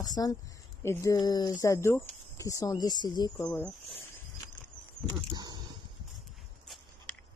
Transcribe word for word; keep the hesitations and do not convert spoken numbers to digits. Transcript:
Personnes et deux ados qui sont décédés, quoi, voilà.